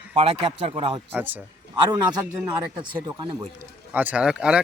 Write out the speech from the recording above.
পাড়া ক্যাপচার করা হচ্ছে। আচ্ছা। আরও নাচার জন্য আরেকটা সেট ওখানে বসবে। আচ্ছা, আর।